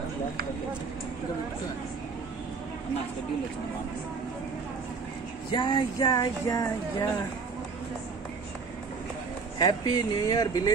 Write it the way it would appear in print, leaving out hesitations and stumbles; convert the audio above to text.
అన్న షెడ్యూల్ వచ్చింది. Yeah yeah yeah yeah, happy new year.